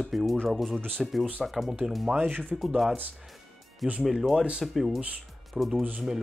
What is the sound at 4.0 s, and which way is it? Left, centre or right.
Speech, centre.